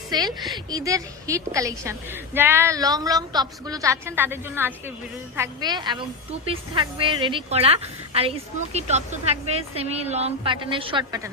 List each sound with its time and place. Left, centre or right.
0.1 s a woman's voice: centre
0.3 s a woman's voice: centre
0.7 s a woman's voice: centre